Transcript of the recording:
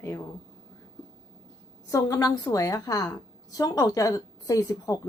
เอว ทรงกำลังสวยอะค่ะ ช่วงอกจะ 46